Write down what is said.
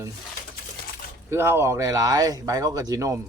คือเขาออกหลายๆใบเขาก็สิโน้ม